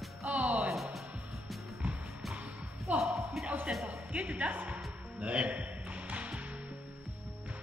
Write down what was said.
Und. Boah, mit Aussetzer. Geht das? Nein.